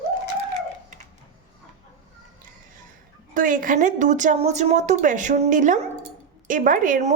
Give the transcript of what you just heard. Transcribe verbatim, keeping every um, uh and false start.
তো এখানে দু চামচ মতো বেসন নিলাম। এবার এর।